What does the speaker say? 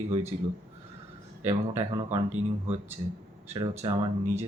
হয়েছিল এবং ওটা এখনও কন্টিনিউ হচ্ছে। সেটা হচ্ছে আমার নিজের।